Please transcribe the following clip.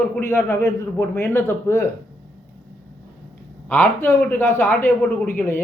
குடிகாரனாகவே இருந்துட்டு போட்டுமே, என்ன தப்பு? அடுத்த வீட்டு காசு ஆட்டையை போட்டு குடிக்கலையே.